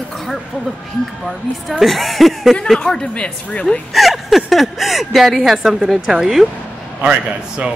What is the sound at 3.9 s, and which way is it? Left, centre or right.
A woman's voice, centre.